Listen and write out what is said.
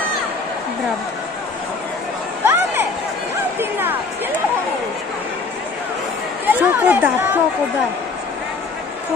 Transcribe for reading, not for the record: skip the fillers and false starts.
Μπράβο. Πάμε! Μάρτινα! Πιο κοντά, πιο κοντά.